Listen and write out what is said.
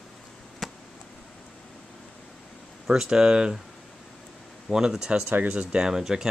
First dead. One of the test tigers is damaged. I can't.